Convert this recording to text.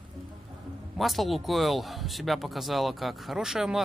Масло Лукойл себя показало как хорошее масло.